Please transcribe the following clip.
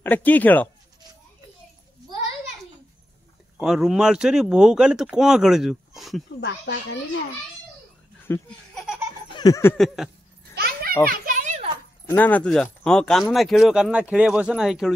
ଏଟା କି ଖେଳ? କଣ ରୁମାଲ ଚୋରି ବୋହୁ କାଲି? ତୁ କଣ ଖେଳୁଛୁ? ବାପା କାଲି ନା। ନା ନା, ତୁ ଯା। ହଁ, କାହ୍ନା ଖେଳିବ, କାହ୍ନା ଖେଳିବା ବସ ନା, ହେଇ ଖେଳୁ।